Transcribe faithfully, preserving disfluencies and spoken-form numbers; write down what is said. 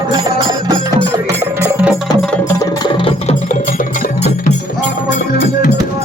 (no speech)